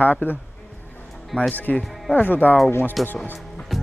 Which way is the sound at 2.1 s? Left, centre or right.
Left.